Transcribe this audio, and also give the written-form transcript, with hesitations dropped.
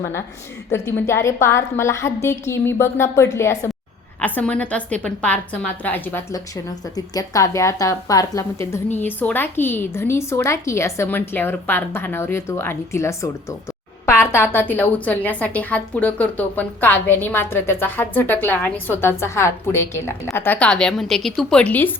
म्हणा. तर ती म्हणते, अरे पार्थ, मला हात दे की, मी बघ ना पडले, असं असं म्हणत असते. पण पार्थचं मात्र अजिबात लक्ष नसतं. तितक्यात काव्या आता पार्थला म्हणते, धनी सोडा की, धनी सोडा की, असं म्हटल्यावर पार्थ भानावर येतो आणि तिला सोडतो. पार्थ आता तिला उचलण्यासाठी हात पुढं करतो, पण काव्याने मात्र त्याचा हात झटकला आणि स्वतःचा हात पुढे केला. आता काव्या म्हणते की तू पडलीस.